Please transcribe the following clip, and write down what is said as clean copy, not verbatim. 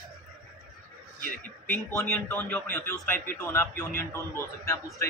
ये देखिए pink onion tone जो अपनी होती है उस टाइप की टोन आपकी ओनियन टोन बोल सकते हैं आप, उस टाइप।